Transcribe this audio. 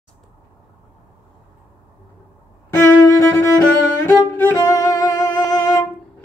(no speech)